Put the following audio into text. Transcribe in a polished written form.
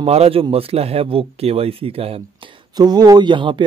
हमारा जो मसला है वो KYC का है। तो वो यहाँ पे।